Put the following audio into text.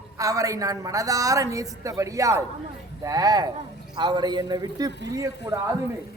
அவரை நான் மனதார நேசித்தபடியால் அவரை என்னை விட்டு பிரியக்கூடாதுன்னு.